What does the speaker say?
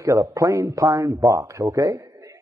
Got a plain pine box, okay?